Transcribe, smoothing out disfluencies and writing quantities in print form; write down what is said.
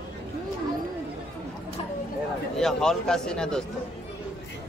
ये हॉल का सीन है दोस्तों।